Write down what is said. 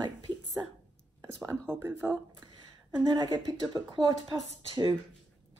Like pizza. That's what I'm hoping for. And then I get picked up at 2:15.